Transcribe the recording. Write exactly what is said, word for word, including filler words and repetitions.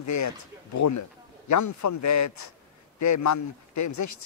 Werth-Brunne. Jan von Werth, der Mann, der im sechzehnten.